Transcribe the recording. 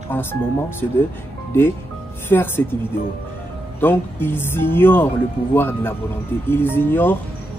En ce moment, c'est de faire cette vidéo. Donc, ils ignorent le pouvoir de la volonté. Ils ignorent.